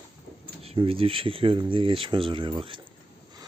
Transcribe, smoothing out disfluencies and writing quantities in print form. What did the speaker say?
Şimdi video çekiyorum diye geçmez oraya bakın.